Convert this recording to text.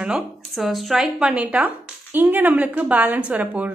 So strike பண்ணிட்டா இங்கே நம்மளுக்கு பேலன்ஸ் வரப்போகுது.